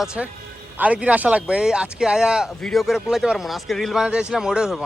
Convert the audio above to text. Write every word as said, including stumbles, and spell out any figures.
আছে। আরেকদিন আসা লাগবে। এই আজকে আয়া ভিডিও করে কুলাইতে পারবো না। আজকে রিল বানাতে চাইছিলাম, ওটাই হবো।